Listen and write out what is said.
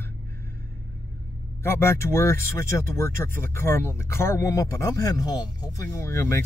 Got back to work, switched out the work truck for the car. I'm letting the car warm up, and I'm heading home. Hopefully we're gonna make